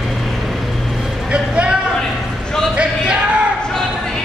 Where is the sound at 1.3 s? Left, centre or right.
Right.